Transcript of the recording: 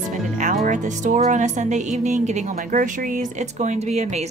Spend an hour at the store on a Sunday evening getting all my groceries. It's going to be amazing.